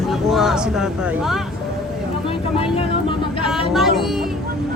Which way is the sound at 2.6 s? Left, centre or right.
Centre.